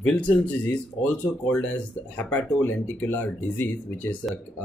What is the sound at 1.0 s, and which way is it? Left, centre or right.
Speech, left.